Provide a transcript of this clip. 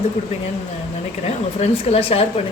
கொடுப்பீங்கன்னு நான் நினைக்கிறேன். உங்கள் ஃப்ரெண்ட்ஸ்க்கெல்லாம் ஷேர் பண்ணுங்கள்.